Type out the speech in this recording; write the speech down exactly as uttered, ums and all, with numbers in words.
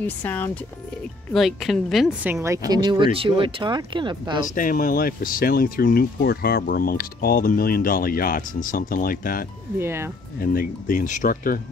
You sound like convincing, like you knew what you good. were talking about. Best day of my life was sailing through Newport Harbor amongst all the million dollar yachts and something like that. Yeah. And the, the instructor